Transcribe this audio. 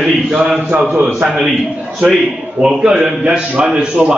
力，刚刚叫做有三个力，所以我个人比较喜欢的说法。